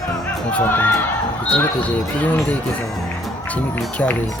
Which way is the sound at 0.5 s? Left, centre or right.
Left.